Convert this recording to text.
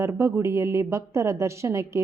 ಗರ್ಭಗುಡಿಯಲ್ಲಿ ಭಕ್ತರ ದರ್ಶನಕ್ಕೆ.